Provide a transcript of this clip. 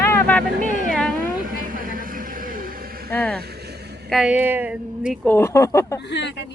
ว่ามันมีหยัง เออ ไก่นิโก